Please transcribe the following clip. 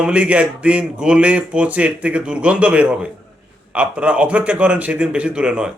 আওয়ামী লীগ একদিন গলে পচে এর থেকে দুর্গন্ধ বের হবে। আপনারা অপেক্ষা করেন, সেদিন বেশি দূরে নয়।